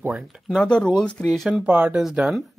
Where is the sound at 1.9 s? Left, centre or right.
Centre.